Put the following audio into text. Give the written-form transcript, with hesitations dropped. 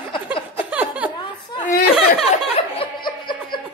Berasa.